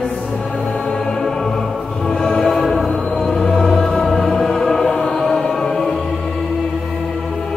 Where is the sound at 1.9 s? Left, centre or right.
Centre.